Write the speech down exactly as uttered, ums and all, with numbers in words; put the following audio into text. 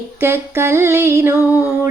കല്ലിനോട്.